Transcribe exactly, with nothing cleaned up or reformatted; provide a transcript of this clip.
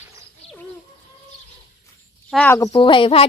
ว่าเอากระปูให้พา